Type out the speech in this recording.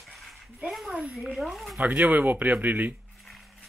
Теперь мы берем. А где вы его приобрели?